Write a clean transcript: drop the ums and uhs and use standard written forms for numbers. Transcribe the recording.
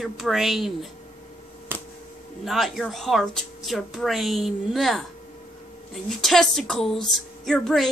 Your brain. Not your heart, your brain. And your testicles, your brain.